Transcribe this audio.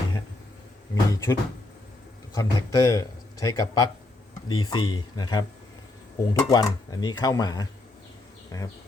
นี่ฮะ มีชุด contactor ใช้กับปลั๊ก DC นะครับ หุงทุกวันอันนี้ข้าวหมา นะครับ